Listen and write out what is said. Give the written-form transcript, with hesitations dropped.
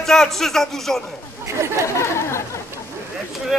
Trzy zadłużone.